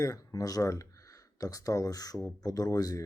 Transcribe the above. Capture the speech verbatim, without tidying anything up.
На жаль, так сталося, що по дорозі.